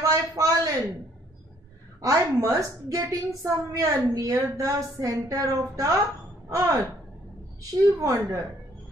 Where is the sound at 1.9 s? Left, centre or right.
Right.